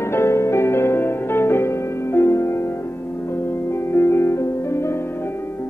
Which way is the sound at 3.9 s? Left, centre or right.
Left.